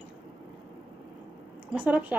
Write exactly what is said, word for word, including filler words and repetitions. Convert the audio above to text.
Masarap siya.